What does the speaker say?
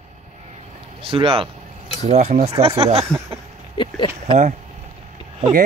سوراخ. سوراخ نستا سوراخ. ها؟ Okay.